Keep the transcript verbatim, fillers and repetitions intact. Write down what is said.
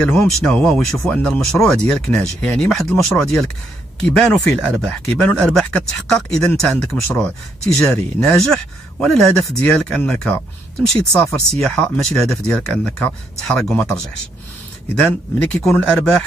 ديالهم شنو هو؟ هو يشوفوا ان المشروع ديالك ناجح، يعني ما حد المشروع ديالك كيبانوا فيه الأرباح، كيبانوا الأرباح كتحقق، إذا انت عندك مشروع تجاري ناجح. وأنا الهدف ديالك انك تمشي تسافر سياحة، ماشي الهدف ديالك انك تحرق وما ترجعش. إذا ملي كيكونوا الأرباح.